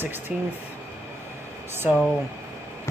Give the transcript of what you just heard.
16th. So.